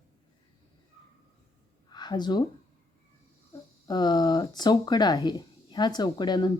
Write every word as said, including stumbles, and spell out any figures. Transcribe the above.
हा जो चौकडा आहे, ह्या चौकड्यानंतर.